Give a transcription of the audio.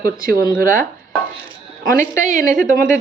করছি বন্ধুরা, অনেকটাই এনেছে, তোমাদের।